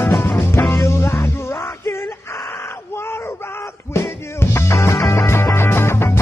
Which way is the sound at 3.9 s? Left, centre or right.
Left.